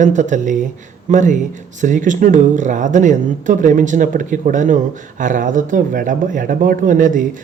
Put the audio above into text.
ఎంత తల్లి. మరి శ్రీకృష్ణుడు రాధను ఎంతో ప్రేమించినప్పటికీ కూడాను ఆ రాధతో ఎడబాటు అనేది.